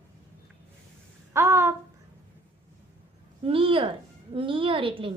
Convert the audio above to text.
Up. Near, near એટલે.